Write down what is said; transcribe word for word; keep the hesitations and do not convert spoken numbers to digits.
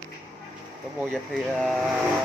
Trong mùa dịch thì.